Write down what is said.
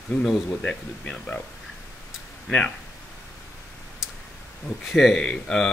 Who knows what that could have been about. Now, okay.